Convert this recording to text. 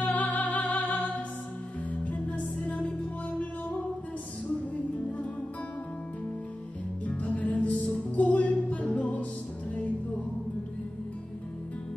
Renacerá mi pueblo de su ruina y pagarán su culpa los traidores.